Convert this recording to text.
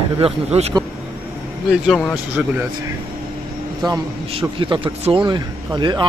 Верхнюю точку. Ну, идем, значит, уже гулять. Там еще какие-то аттракционы.